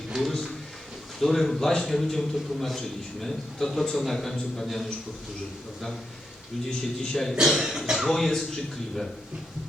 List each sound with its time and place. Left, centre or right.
0.1 s a sound: centre
1.2 s a man's voice: centre
6.7 s a man's voice: centre
7.3 s speech: centre
7.9 s a man's voice: centre